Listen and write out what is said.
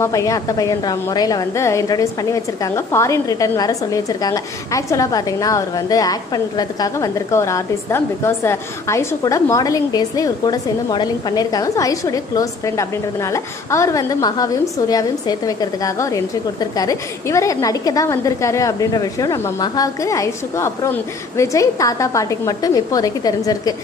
பையன் அத்தை பையன்ற முறையில் வந்து இன்ட்ரடியூஸ் பண்ணி வச்சிருக்காங்க. ஃபாரின் ரிட்டர்ன் வேற சொல்லி வச்சிருக்காங்க. ஆக்சுவலாக பார்த்தீங்கன்னா அவர் வந்து ஆக்ட் பண்ணுறதுக்காக வந்திருக்க ஒரு ஆர்டிஸ்ட் தான். Because Aishu கூட மாடலிங் டேஸ்லேயே இவர் கூட சேர்ந்து மாடலிங் பண்ணியிருக்காங்க. ஸோ ஐஷுடைய க்ளோஸ் ஃப்ரெண்ட் அப்படின்றதுனால அவர் வந்து மகாவையும் சூர்யாவையும் சேர்த்து வைக்கிறதுக்காக ஒரு என்ட்ரி கொடுத்துருக்காரு. இவர் நடிக்க தான் வந்திருக்காரு அப்படின்ற விஷயம் நம்ம மகாவுக்கு, ஐஷுக்கும் அப்புறம் விஜய் தாத்தா பாட்டிக்கு மட்டும் இப்போதைக்கு தெரிஞ்சிருக்கு.